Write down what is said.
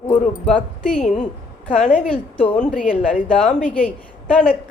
ஒரு பக்தியின் கனவில் தோன்றிய லலிதாம்பிகை தனக்கு.